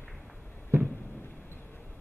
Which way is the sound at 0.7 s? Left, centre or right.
Right.